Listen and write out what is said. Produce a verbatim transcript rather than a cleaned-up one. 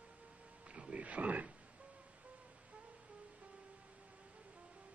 I'll be fine.